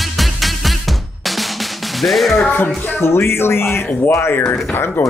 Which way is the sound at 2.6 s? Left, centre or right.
Left.